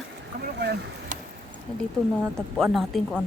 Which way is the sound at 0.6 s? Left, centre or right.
Right.